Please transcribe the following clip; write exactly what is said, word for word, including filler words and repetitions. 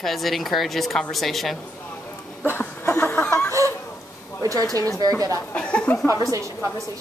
Because it encourages conversation. Which our team is very good at. Conversation, conversation.